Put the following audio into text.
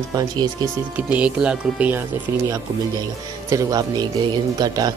5 के इसके कितने 1 लाख रुपए यहाँ से फ्री में आपको मिल जाएगा। सिर्फ आपने इनका टास्क।